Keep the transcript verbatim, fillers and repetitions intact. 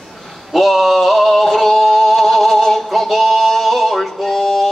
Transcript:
Lavrou com dois.